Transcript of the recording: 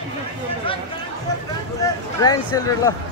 Grand cell ल।